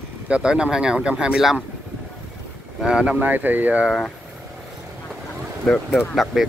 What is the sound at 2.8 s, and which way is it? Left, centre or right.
Speech, centre.